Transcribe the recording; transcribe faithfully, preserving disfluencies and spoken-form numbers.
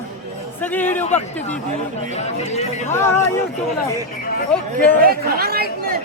सगळी व्हिडिओ बघते ती ती. हा, युट्यूबला. ओके.